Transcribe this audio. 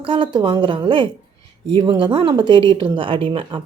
வக்காலத்து வாங்குறாங்களே, இவங்க தான் நம்ம தேடிட்டு இருந்த அடிமை.